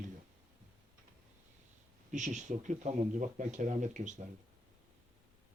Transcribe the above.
Bir şiş sokuyor, tamam diyor, bak ben keramet gösterdim.